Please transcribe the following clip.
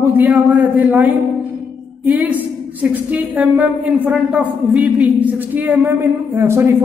दिया हुआ है the line is 60 mm in front of VP, 60 mm in sorry।